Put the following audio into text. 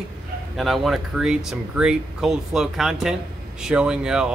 And I want to create some great cold flow content showing